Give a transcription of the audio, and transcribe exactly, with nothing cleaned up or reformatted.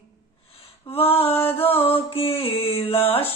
वादों की लाश।